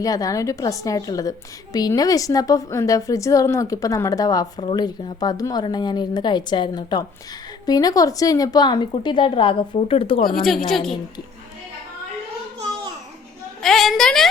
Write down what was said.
അതാണ് ഒരു പ്രശ്നമായിട്ടുള്ളത്. പിന്നെ വിശന്നപ്പോൾ എന്താ ഫ്രിഡ്ജ് തുറന്ന് നോക്കിയപ്പോൾ നമ്മുടെ വാഫർ റോൾ ഇരിക്കണം. അപ്പോൾ അതും ഒരെണ്ണം ഞാൻ ഇരുന്ന് കഴിച്ചായിരുന്നു കേട്ടോ. പിന്നെ കുറച്ച് കഴിഞ്ഞപ്പോൾ ആമിക്കുട്ടി ഇതാ ഡ്രാഗൺ ഫ്രൂട്ട് എടുത്ത് കൊണ്ടുവന്നു എനിക്ക്. എന്താണ്?